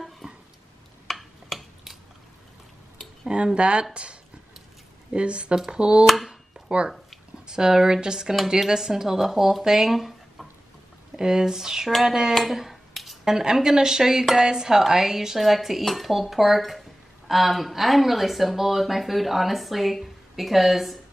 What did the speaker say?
And that is the pulled pork. So we're just gonna do this until the whole thing is shredded. And I'm gonna show you guys how I usually like to eat pulled pork. I'm really simple with my food, honestly, because